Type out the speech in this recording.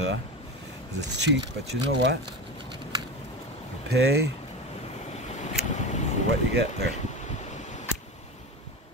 Because it's cheap, but you know what? You pay for what you get there.